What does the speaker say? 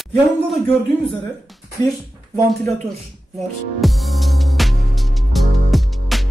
Yanımda da gördüğün üzere bir vantilatör var.